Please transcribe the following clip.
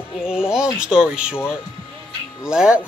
Long story short,